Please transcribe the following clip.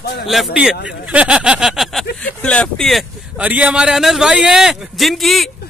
Lefty है, lefty है। और ये हमारे अनस भाई हैं जिनकी।